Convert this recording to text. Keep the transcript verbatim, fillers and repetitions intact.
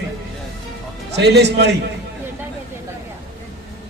Shailesh Mali.